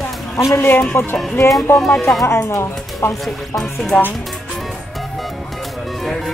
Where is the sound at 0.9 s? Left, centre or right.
Left.